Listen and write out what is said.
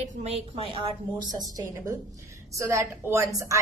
Make my art more sustainable so that once